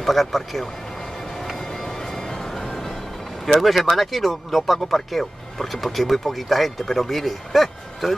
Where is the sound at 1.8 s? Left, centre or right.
Centre.